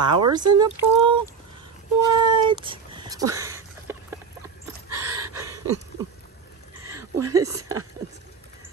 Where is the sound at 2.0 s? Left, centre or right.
Centre.